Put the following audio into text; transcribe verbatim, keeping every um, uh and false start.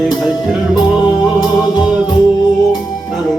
갈 길을 막아도 나는.